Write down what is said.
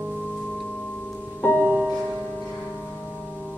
(no speech)